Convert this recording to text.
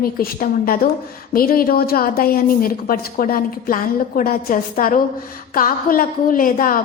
మీకు ఇష్టం ఉండదు. మీరు ఈరోజు ఆదాయాన్ని మెరుగుపరుచుకోవడానికి ప్లాన్లు కూడా చేస్తారు. కాకులకు లేదా